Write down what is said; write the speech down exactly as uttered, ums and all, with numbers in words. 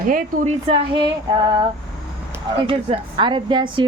हे तुरीचं आहे, अं, हे जे आराध्या.